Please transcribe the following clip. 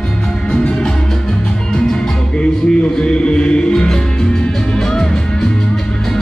Ok, sí, ok.